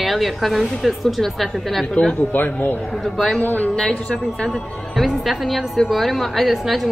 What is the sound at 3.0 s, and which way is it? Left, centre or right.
Speech, centre.